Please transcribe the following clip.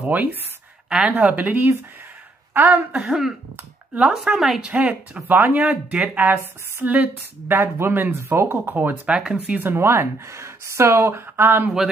Voice and her abilities. Last time I checked, Vanya dead ass slit that woman's vocal cords back in season 1. So, were